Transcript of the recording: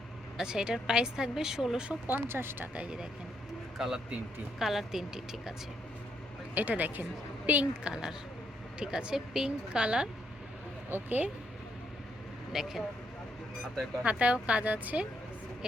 আচ্ছা, এটার প্রাইস থাকবে 1650 টাকা। এই দেখেন, কালার তিনটি। কালার তিনটি, ঠিক আছে। এটা দেখেন পিঙ্ক কালার, ঠিক আছে, পিঙ্ক কালার, ওকে। দেখেন হাতায় কাজ। হাতায়ও কাজ আছে।